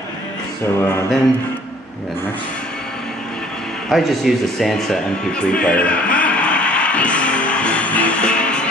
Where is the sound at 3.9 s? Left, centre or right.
Centre.